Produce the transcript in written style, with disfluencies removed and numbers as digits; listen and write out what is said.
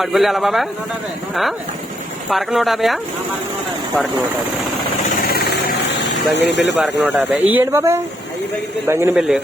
అడుగులు ఎలా బాబాయ్? పరక 150? పరక 150. బంగిని బిల్లు పరక 150. ఇయ్యండి బాబాయ్, బంగిని బిల్లు.